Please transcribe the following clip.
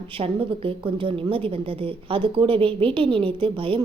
சண்முவுக்கு கொஞ்சம் நிம்மதி வந்தது. அது கூடவே வீட்டை நினைத்து பயம்.